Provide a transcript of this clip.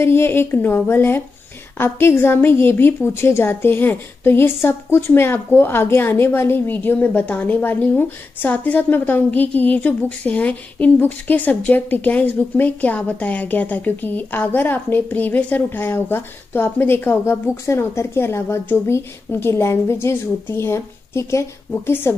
ये एक नॉवल है। आपके एग्जाम में ये भी पूछे जाते हैं, तो ये सब कुछ मैं आपको आगे आने वाली वीडियो में बताने वाली हूँ। साथ ही साथ मैं बताऊंगी कि ये जो बुक्स हैं इन बुक्स के सब्जेक्ट क्या है, इस बुक में क्या बताया गया था, क्योंकि अगर आपने प्रीवियस ईयर उठाया होगा तो आपने देखा होगा books and author के अलावा जो भी उनकी लैंग्वेजेस होती हैं, ठीक है, वो किस।